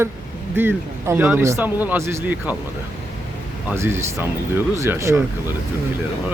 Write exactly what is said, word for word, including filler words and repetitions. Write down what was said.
Değil anladım ya. Yani İstanbul'un azizliği kalmadı. Aziz İstanbul diyoruz ya, şarkıları, türküleri var.